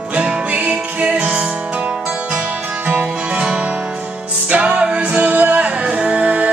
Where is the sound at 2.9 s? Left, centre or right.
Right.